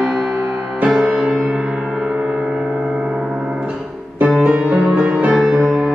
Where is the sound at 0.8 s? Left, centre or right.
Centre.